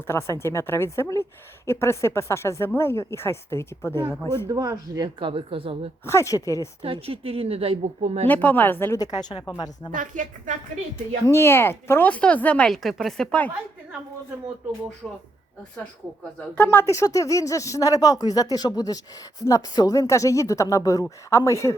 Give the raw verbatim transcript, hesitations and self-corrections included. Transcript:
Півтора сантиметра від землі і присипе Саша землею, і хай стоїть, і подивимось. Так, от два ж рядка ви казали. Хай чотири Та стоїть. чотири, не дай Бог, померзне. Не померзне, люди кажуть, що не померзнемо. Так як накрити, як Ні, просто земелькою присипай. Давайте навозимо того, що е, Сашко казав. Та мати, що ти, він же ж на рибалку, і за ти, що будеш на псьол. Він каже, їду там наберу. А ми.